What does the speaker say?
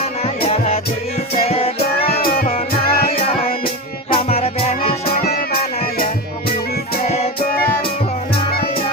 বানায়া দিছে গো নয়নি, আমার বেহসন বানায়া দিছে গো।